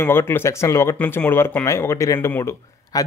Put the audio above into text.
ఒకటి సెక్షన్లు 1 నుంచి 3 వరకు ఉన్నాయి. 1, 2, 3.